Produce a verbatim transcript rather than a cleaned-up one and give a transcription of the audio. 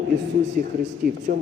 Ісусі Христі, в цьому.